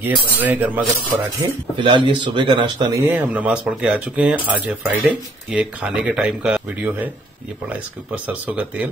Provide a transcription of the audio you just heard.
ये बन रहे हैं गर्मा गर्म पराठे। फिलहाल ये सुबह का नाश्ता नहीं है, हम नमाज पढ़ के आ चुके हैं। आज है फ्राइडे। ये खाने के टाइम का वीडियो है। ये पड़ा इसके ऊपर सरसों का तेल।